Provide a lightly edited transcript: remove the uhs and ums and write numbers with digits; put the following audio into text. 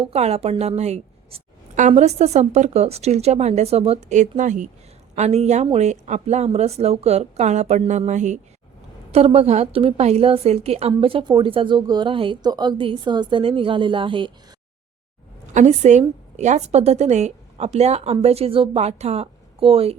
काळा पडणार नाही. आमरसचा संपर्क स्टीलच्या भांड्यासोबत येत नाही आणि यामुळे आपला आमरस लवकर काळा पडणार नाही. तर बघा, तुम्ही पाहिलं असेल की आंब्याच्या फोडीचा जो गर आहे तो अगदी सहजतेने निघालेला आहे आणि सेम याच पद्धतीने आपल्या आंब्याची जो बाठा, कोय.